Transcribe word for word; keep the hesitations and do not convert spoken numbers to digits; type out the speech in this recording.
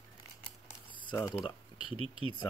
さあどうだ、キリキザ。